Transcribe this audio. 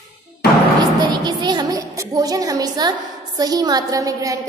इस तरीके से हमें भोजन हमेशा सही मात्रा में ग्रहण।